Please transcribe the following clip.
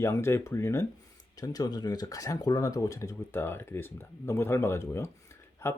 양자의 분리는 전체 원소 중에서 가장 곤란하다고 전해지고 있다. 이렇게 되어 있습니다. 너무 닮아가지고요.